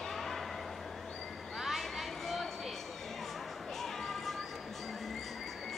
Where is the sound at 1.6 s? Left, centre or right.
Centre.